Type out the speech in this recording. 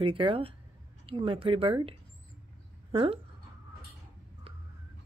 Pretty girl? You my pretty bird? Huh?